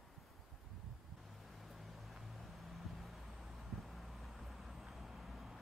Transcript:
(no speech)